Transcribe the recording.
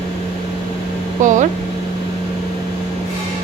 ¿Por?